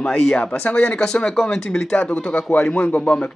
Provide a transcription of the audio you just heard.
Hii hapa. Sasa ngoja nikasome comment mbili tatu kutoka kwa walimwengu ambao.